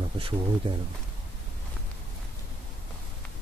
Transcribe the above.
なんか昭和みたいな。